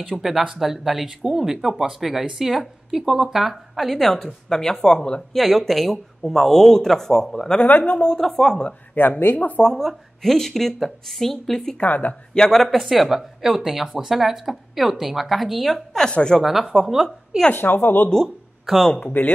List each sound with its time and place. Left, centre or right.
0.1 s speech: centre; by 5.2 s left
5.3 s speech: centre
7.8 s speech: left
8.9 s speech: left
9.6 s speech: centre
11.8 s speech: left
12.4 s speech: centre
17.6 s speech: left
18.9 s speech: left